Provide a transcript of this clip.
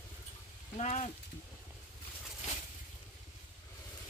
Nó.